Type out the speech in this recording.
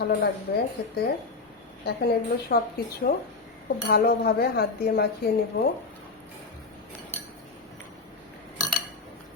ভালো লাগবে খেতে। এখন এগুলো সব কিছু খুব ভালোভাবে হাত দিয়ে মাখিয়ে নেব।